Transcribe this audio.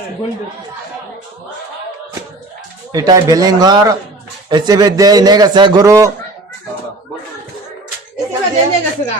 এটাই বেলিংঘর এসে দিয়ে নিয়ে গেছে গরু।